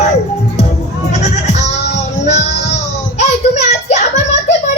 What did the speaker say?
এই, তুমি আজকে আবার মদ খেয়ে পড়ে।